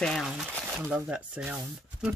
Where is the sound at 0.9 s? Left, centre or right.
Right.